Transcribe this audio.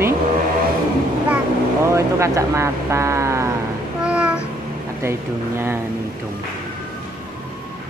Ini? Oh, itu kacamata. Ada hidungnya, ini hidung.